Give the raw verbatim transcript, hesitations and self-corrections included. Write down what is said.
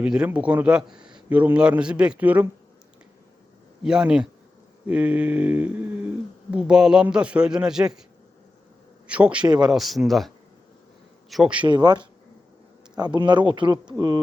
Bu konuda yorumlarınızı bekliyorum. Yani e, bu bağlamda söylenecek çok şey var aslında. Çok şey var. Ha, bunları oturup e,